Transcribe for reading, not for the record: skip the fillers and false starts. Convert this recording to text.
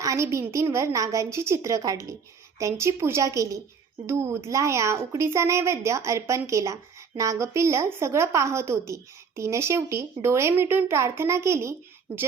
आणि भिंतींवर नागांची चित्र काढली. त्यांची पूजा केली. दूध, लाह्या, उकडीचा नैवेद्य अर्पण केला. नागपिल्लं सगळं पाहत होती. तिनं शेवटी डोळे मिटून प्रार्थना केली.